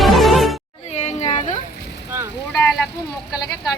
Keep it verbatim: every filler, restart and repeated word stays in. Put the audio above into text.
ఏం కాదు, గూడాలకు ముక్కలకే.